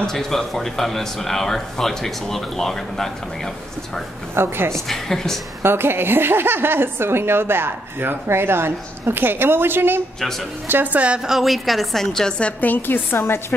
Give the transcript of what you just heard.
It takes about 45 minutes to an hour. Probably takes a little bit longer than that coming up because it's hard to go up those stairs. Okay, so we know that. Yeah. Right on. Okay, and what was your name? Joseph. Joseph. Oh, we've got a son, Joseph. Thank you so much for